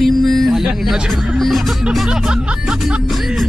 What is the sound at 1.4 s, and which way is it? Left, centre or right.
Speech, centre.